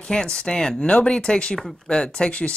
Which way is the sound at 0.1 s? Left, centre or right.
Centre.